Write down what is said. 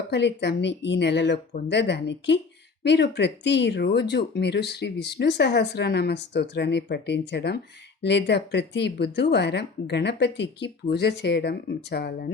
ఫలితంని ఈ నెలలో పొందడానికి మీరు ప్రతిరోజు మీరు శ్రీ విష్ణు సహస్రనామ స్తోత్రాన్ని పఠించడం లేదా ప్రతి బుధవారం గణపతికి పూజ చేయడం చాలని.